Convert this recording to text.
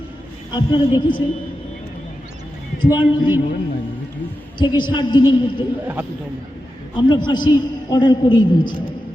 আপনারা দেখেছেন 54 দিন থেকে 60 দিনের মধ্যে আমরা ফাঁসি অর্ডার করিয়ে দিয়েছি।